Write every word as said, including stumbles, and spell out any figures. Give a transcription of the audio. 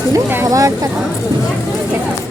তুলে আবার টাটা।